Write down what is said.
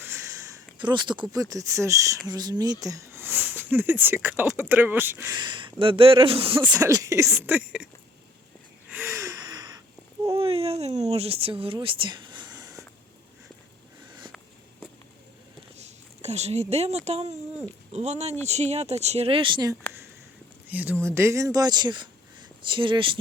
Просто купити це ж, розумієте, не цікаво, треба ж на дерево залізти. Ой, я не можу з цього Рості. Каже, йдемо там, вона нічия та черешня. Я думаю, де він бачив черешню?